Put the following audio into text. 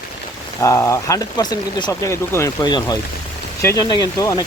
100% কিন্তু সব জায়গায় ডকুমেন্ট প্রয়োজন হয়। সেই জন্য কিন্তু অনেক।